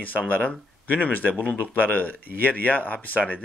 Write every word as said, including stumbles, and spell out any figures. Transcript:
İnsanların günümüzde bulundukları yer ya hapishanedir.